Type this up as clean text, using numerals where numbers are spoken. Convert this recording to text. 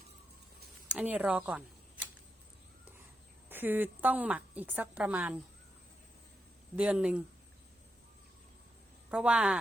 อันนี้รอก่อน คือต้องหมักอีกสักประมาณ เดือนหนึ่ง เพราะว่า